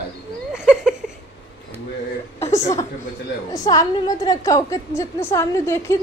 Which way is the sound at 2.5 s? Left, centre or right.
Centre.